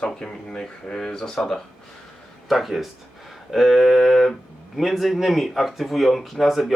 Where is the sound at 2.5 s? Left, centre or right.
Centre.